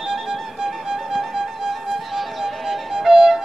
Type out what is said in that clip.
(no speech)